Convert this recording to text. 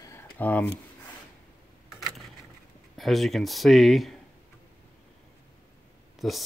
As you can see, the